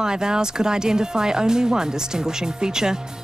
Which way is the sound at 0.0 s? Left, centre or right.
Right.